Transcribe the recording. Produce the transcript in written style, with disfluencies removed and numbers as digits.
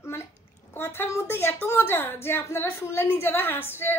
মানে কথার মধ্যে এত মজা যে আপনারা শুনলে নিজেরা হাসতে।